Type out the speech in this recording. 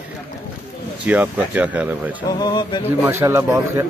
जी, आपका क्या ख्याल है भाई साहब? जी माशाल्लाह, बहुत।